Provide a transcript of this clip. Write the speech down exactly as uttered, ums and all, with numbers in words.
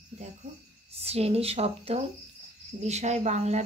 দেখো, শ্রেণী সপ্তম, বিষয় বাংলা।